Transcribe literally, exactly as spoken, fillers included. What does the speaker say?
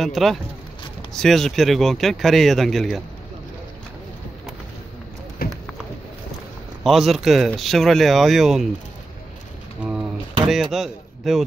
Сентра свежий перегон экен, Кореядан келген. Азыркы Chevrolet Avion Кореяда Дэу.